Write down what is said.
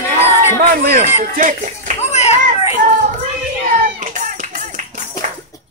Come on, Liam. Protect it.